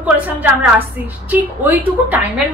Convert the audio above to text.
করেছিলাম যে আমরা আসছি, ঠিক ওইটুকু টাইমের।